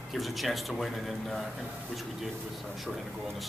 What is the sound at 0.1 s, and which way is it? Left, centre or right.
A man's voice, centre.